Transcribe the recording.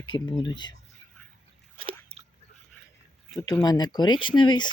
Будуть. Тут у мене коричневий.